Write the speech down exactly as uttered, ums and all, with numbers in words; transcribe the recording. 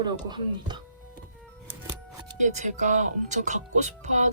려고 합니다. 이게 제가 엄청 갖고 싶어.